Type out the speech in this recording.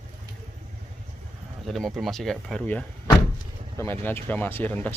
Jadi mobil masih kayak baru ya. Kilometernya juga masih rendah.